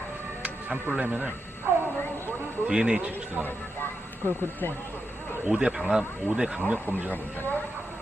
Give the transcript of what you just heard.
산불 내면은 DNA 채취도 나가고. 그렇대. 5대 방화, 5대 강력 범죄가 뭔지 알아?